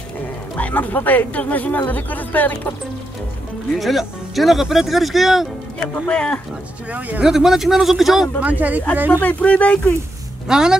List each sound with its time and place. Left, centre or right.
0.6 s speech: left
3.7 s speech: centre
5.8 s speech: left
6.9 s speech: right
7.2 s speech: centre
8.4 s speech: right
9.2 s speech: left
10.5 s a woman's voice: centre